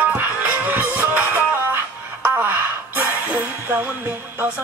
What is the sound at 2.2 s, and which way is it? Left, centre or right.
Gasp, right.